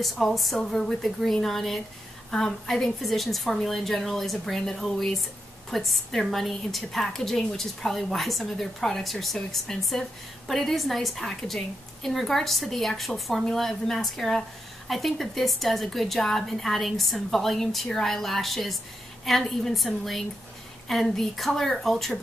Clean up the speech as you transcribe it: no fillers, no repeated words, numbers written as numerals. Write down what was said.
All silver with the green on it. I think Physicians Formula in general is a brand that always puts their money into packaging, which is probably why some of their products are so expensive, but it is nice packaging. In regards to the actual formula of the mascara, I think that this does a good job in adding some volume to your eyelashes and even some length. And the color Ultra